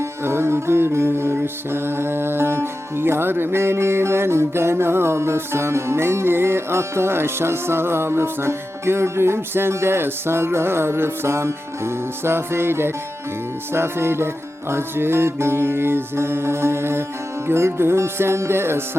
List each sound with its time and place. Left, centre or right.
0.0 s music: right